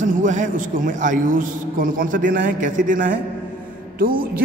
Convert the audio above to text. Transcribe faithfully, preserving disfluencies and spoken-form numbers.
हुआ है उसको हमें आयुष कौन कौन सा देना है, कैसे देना है। तो ये।